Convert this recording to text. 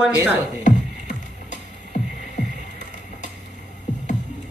One start.